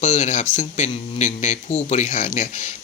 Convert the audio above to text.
อร์นะครับซึ่งเป็นหนึ่งในผู้บริหารเนี่ย